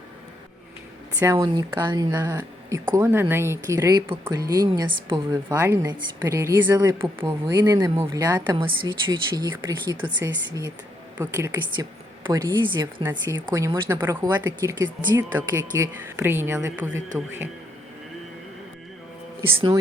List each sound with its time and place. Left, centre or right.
1.2 s speech: centre